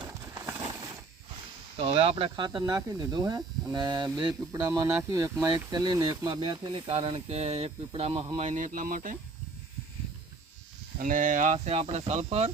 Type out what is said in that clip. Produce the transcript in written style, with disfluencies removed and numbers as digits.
તો હવે આપણે ખાતર નાખી દીધું છે અને બે પીપળામાં નાખ્યું, એકમાં એક થેલી ને એકમાં બે થેલી, કારણ કે એક પીપળામાં હમાય નહીં એટલા માટે. અને આ છે આપણે સલ્ફર.